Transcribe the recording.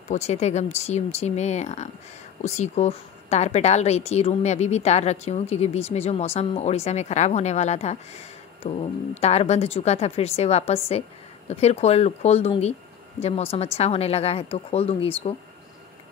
पोछे थे गमछी उमछी में, उसी को तार पे डाल रही थी। रूम में अभी भी तार रखी हूँ क्योंकि बीच में जो मौसम उड़ीसा में ख़राब होने वाला था तो तार बंध चुका था फिर से वापस से, तो फिर खोल दूँगी जब मौसम अच्छा होने लगा है तो खोल दूँगी इसको।